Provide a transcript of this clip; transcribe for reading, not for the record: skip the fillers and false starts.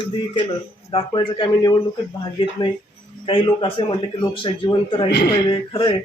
केलं दाखवायचं की आम्ही निवडणुकीत भाग घेत नाही. काही लोक असे म्हणले की लोकशाही जिवंत राहिली पाहिजे, खरं आहे.